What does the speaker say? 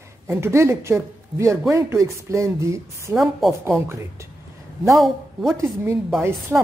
In today's lecture, we are going to explain the slump of concrete. Now, what is meant by slump?